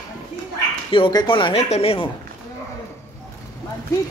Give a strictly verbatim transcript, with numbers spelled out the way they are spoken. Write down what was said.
Equivoqué con la gente, mijo.